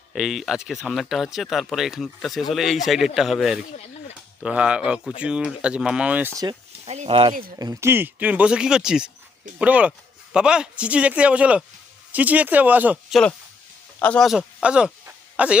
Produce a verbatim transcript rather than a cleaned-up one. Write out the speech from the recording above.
এই আজকে সামনেরটা হচ্ছে, তারপরে এখানটা শেষ হলে এই সাইডেরটা হবে আর কি। তো হ্যাঁ, কুচুর আজ মামাও এসছে। আর কি তুই বসে কি করছিস? উঠে বলো বাবা, চিচি দেখতে যাবো, চলো চিচি দেখতে যাবো, আসো চলো, আসো আসো আসো আসো।